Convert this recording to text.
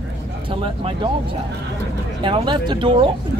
to let my dogs out. And I left the door open.